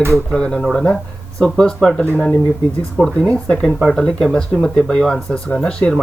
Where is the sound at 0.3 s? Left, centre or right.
Centre.